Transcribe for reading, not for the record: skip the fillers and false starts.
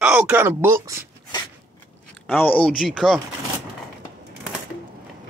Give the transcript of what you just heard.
All kind of books. Our OG car.